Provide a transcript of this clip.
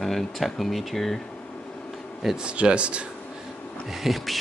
Tachometer. It's just a